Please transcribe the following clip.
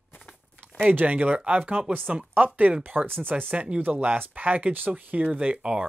Hey Jangular, I've come up with some updated parts since I sent you the last package, so here they are.